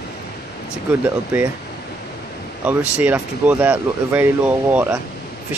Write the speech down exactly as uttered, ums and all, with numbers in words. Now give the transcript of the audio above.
It's a good little bay. Obviously you'd have to go there, look very low water.